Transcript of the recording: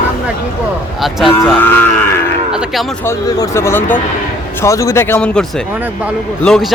আচ্ছা আচ্ছা আচ্ছা, কেমন সহযোগিতা করছে বলেন তো? সহযোগিতা কেমন করছে? অনেক ভালো। লোক।